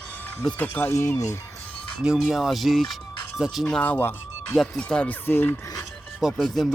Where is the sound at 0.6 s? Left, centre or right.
Left.